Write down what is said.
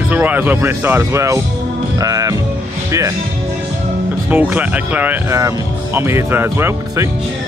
It's all right as well from this side as well. Yeah, a small claret army here today as well, good to see.